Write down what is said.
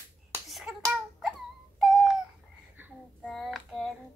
Susu kental, kental, kental, kental.